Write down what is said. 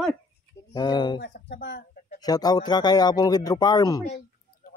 Shout out ka kay Apong Pedro Farm.